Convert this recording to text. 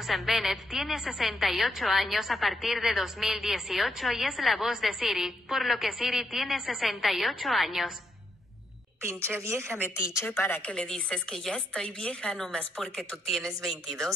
Susan Bennett tiene 68 años a partir de 2018 y es la voz de Siri, por lo que Siri tiene 68 años. Pinche vieja metiche, ¿para qué le dices que ya estoy vieja nomás porque tú tienes 22?